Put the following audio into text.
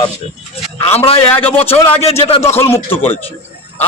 আছে। আমরা এক বছর আগে যেটা দখল মুক্ত করেছি।